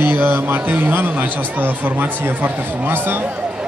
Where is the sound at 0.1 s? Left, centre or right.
Right.